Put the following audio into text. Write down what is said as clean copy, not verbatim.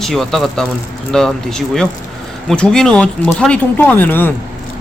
왔다 갔다 하면 분담 되시고요. 뭐 조기는 뭐 살이 통통하면은.